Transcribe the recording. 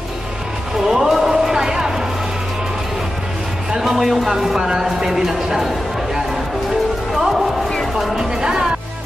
Oh! Sayang. Kalma mo yung cam para steady lang siya. Yan. Oh, konti na lang.